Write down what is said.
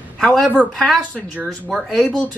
However, passengers were able to